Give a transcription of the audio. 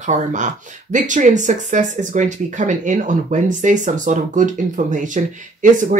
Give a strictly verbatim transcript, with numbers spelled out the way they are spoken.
Karma. Victory and success is going to be coming in on Wednesday. Some sort of good information is going